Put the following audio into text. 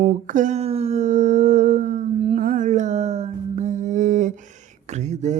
മുഖങ്ങളാണ്.